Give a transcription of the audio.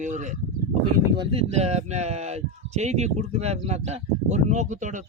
இவர். அப்போ இன்னைக்கு வந்து இந்த செய்தியை கொடுக்குறாருனாக்கா ஒரு நோக்கத்தோட.